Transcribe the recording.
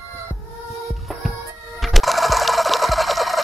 (no speech)